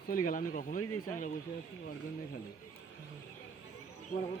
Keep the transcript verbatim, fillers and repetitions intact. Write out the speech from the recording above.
চলে গেলাম আমি কখনোই যে চ্যাংরা বসে আছি ওর জন্যই খালি। তোমার।